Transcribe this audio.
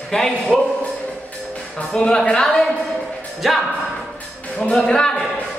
Ok? Oh. Affondo laterale, jump, affondo laterale.